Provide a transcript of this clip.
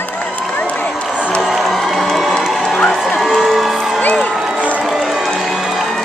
Perfect. Awesome. Sweet.